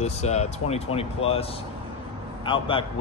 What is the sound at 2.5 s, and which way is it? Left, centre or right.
Speech, centre.